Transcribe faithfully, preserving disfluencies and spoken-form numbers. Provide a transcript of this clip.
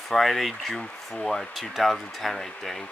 Friday, June fourth, two thousand ten, I think.